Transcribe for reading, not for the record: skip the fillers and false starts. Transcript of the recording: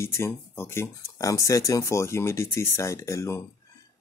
Heating, okay, I'm setting for humidity side alone.